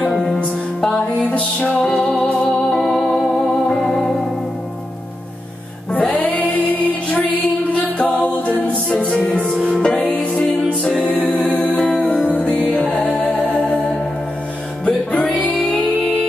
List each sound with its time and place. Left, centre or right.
0.1 s music: centre
0.9 s music: left
1.8 s music: centre
5.9 s music: left
11.1 s music: left; by 13.2 s centre
14.9 s music: left